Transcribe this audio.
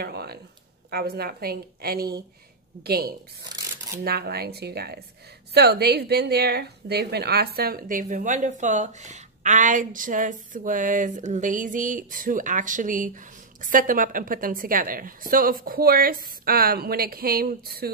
On. I was not playing any games. Not lying to you guys. So they've been there. They've been awesome. They've been wonderful. I just was lazy to actually set them up and put them together. So of course, when it came to